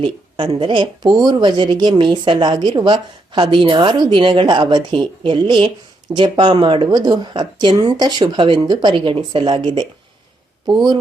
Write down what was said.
ಅಂದರೆ ಪೂರ್ವಜರಿಗೆ ಮೀಸಲಾಗಿರುವ 16 ದಿನಗಳ ಅವಧಿಯಲ್ಲಿ ಜಪ ಮಾಡುವುದು ಅತ್ಯಂತ ಶುಭವೆಂದು ಪರಿಗಣಿಸಲಾಗಿದೆ. ಪೂರ್ವ.